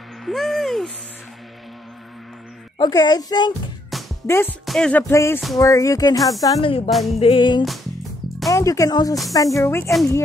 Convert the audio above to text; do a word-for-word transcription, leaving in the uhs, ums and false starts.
Nice. Okay, I think this is a place where you can have family bonding and you can also spend your weekend here.